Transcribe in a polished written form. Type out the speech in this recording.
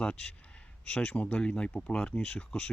6 modeli najpopularniejszych koszyków.